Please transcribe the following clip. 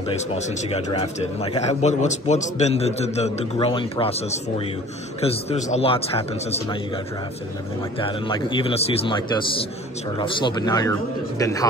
Baseball since you got drafted, and like what's been the growing process for you? Because there's a lot's happened since the night you got drafted and everything like that, and like even a season like this started off slow, but now you've been hot.